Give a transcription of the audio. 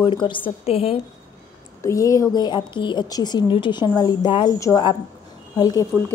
कर सकते हैं। तो ये हो गई आपकी अच्छी सी न्यूट्रिशन वाली दाल जो आप हल्के फुल्के।